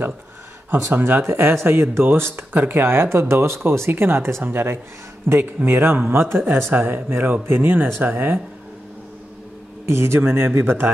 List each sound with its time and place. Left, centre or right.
0.7 s speech: right
9.8 s speech: right